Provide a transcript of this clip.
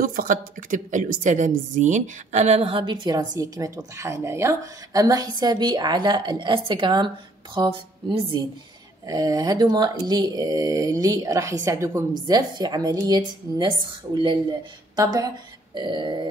فقط اكتب الأستاذة مزين أمامها بالفرنسية كما توضحها هنايا. أما حسابي على الانستغرام prof مزين. هادوما اللي راح يساعدوكم بزاف في عملية النسخ ولا الطبع.